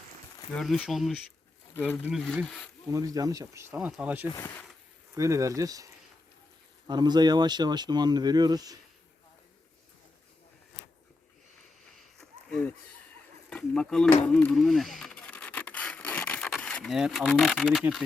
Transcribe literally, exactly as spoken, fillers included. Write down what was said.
Görünüş olmuş. Gördüğünüz gibi bunu biz yanlış yapmışız ama talaşı böyle vereceğiz. Arımıza yavaş yavaş dumanını veriyoruz. Evet. Bakalım arının durumu ne? Eğer alınması gereken